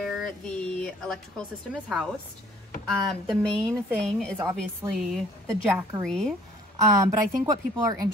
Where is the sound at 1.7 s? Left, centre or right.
Centre.